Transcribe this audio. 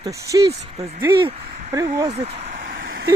Хтось шість, хтось дві привозить.